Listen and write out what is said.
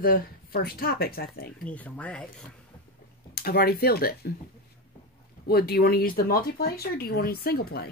The first topics, I think. Need some wax. I've already filled it. Well, do you want to use the multi-place or do you want to use single place?